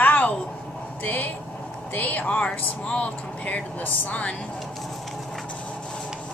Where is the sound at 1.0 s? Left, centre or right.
Left.